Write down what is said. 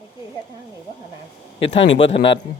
เฮ็ดทางนี้บ่ถนัด เฮ็ดทางนี้บ่ถนัด